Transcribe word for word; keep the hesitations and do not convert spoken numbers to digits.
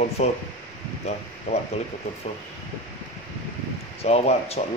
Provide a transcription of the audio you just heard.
Confirm. Đây, các bạn click vào confirm. Sau đó bạn chọn.